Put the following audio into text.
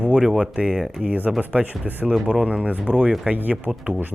Створювати і забезпечити сили оборони зброю, яка є потужною.